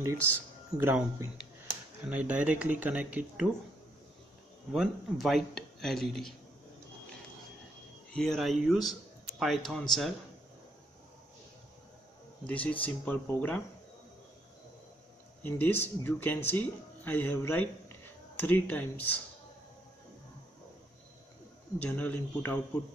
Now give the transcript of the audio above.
Its ground pin, and I directly connect it to one white LED. Here I use Python cell. This is simple program. In this you can see I have write 3 times general input output.